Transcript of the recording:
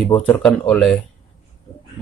Dibocorkan oleh.